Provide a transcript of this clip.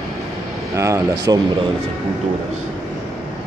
Ah, la sombra de las esculturas.